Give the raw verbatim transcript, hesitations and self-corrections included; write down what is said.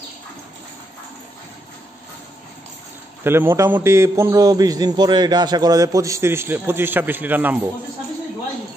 তাহলে মোটামুটি পনেরো বিশ দিন পরে এটা আশা করা যায় পঁচিশ তিরিশ পঁচিশ ছাব্বিশ লিটার নামবো। পঁচিশ ছাব্বিশ।